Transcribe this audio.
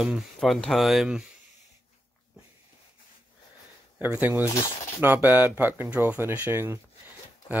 Fun time. Everything was just not bad. Puck control, finishing.